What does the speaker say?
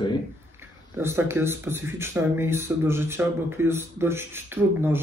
To jest takie specyficzne miejsce do życia, bo tu jest dość trudno.